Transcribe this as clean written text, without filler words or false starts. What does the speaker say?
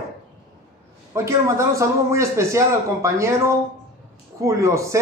Hoy quiero mandar un saludo muy especial al compañero Julio C.